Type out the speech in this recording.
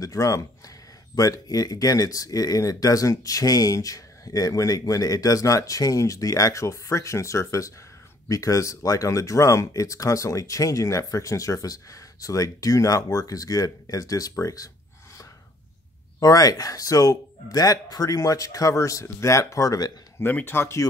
The drum. But again, it doesn't change when it does not change the actual friction surface, because like on the drum, it's constantly changing that friction surface, so they do not work as good as disc brakes. All right, so that pretty much covers that part of it. Let me talk to you.